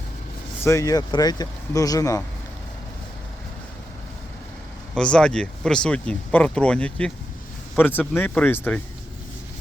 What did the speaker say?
Це є третя довжина. Ззаді присутні парктроніки, прицепний пристрій.